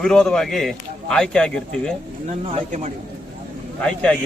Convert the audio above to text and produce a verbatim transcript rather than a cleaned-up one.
ವಿರೋಧವಾಗಿ ಆಯ್ಕೆ ಆಗಿರ್ತೀವಿ. ಆಯ್ಕೆ ಆಗಿ.